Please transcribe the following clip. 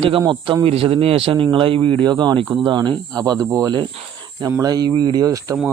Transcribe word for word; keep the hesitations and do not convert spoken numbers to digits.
മൊത്തം വിരിച്ചതിന് ശേഷം നിങ്ങളെ ഈ വീഡിയോ കാണിക്കുന്നതാണ്. അപ്പോൾ അതുപോലെ നമ്മളെ ഈ വീഡിയോ ഇഷ്ടമായി.